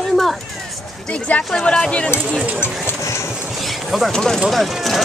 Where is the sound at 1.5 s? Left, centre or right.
Centre.